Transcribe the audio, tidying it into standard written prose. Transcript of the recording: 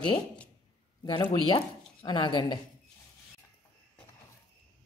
ඝන ගුලියක් අනාගන්න.